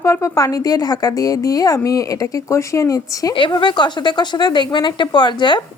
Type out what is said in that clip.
অল্প পানি দিয়ে ঢাকা দিয়ে দিয়ে আমি এটাকে কষিয়ে নিচ্ছি। এভাবে কষাতে কষাতে দেখবেন একটা পর্যায়ে